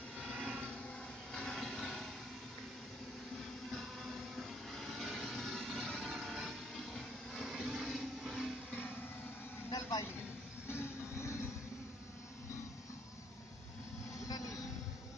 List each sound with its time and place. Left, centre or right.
0.2 s vehicle: centre
3.7 s vehicle: centre
9.7 s vehicle: left
10.7 s vehicle: left